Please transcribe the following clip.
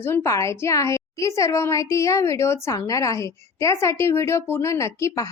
पाळायचे आहे, ती सर्व माहिती या व्हिडिओत सांगणार आहे. त्यासाठी व्हिडिओ पूर्ण नक्की पहा.